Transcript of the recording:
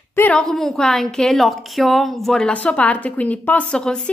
Però comunque anche l'occhio vuole la sua parte, quindi posso consigliare.